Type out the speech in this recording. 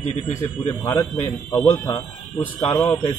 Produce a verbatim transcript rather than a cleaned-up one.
G D P से पूरे भारत में अव्वल था, उस कारवां को कैसे।